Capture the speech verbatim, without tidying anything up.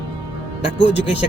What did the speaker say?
Dako jud kay siya.